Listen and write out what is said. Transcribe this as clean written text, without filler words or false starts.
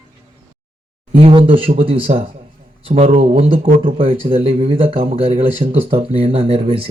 ಈ ಒಂದು ಶುಭ ದಿವಸ ಸುಮಾರು 1 ಕೋಟಿ ರೂಪಾಯಿ ವೆಚ್ಚದಲ್ಲಿ ವಿವಿಧ ಕಾಮಗಾರಿಗಳ ಶಂಕುಸ್ಥಾಪನೆಯನ್ನು ನೆರವೇರಿಸಿ.